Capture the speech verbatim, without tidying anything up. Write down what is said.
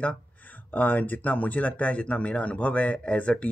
जितना मुझे लगता है, जितना मेरा अनुभव है as a teacher.